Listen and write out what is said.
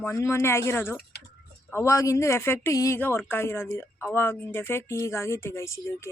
ಮೊನ್ನೆ ಮೊನ್ನೆ ಆಗಿರೋದು. ಅವಾಗಿಂದು ಎಫೆಕ್ಟ್ ಈಗ ವರ್ಕ್ ಆಗಿರೋದು. ಅವಾಗಿಂದ ಎಫೆಕ್ಟ್ ಈಗ ಆಗೈತೆ ಗೈಸ್ ಇದಕ್ಕೆ.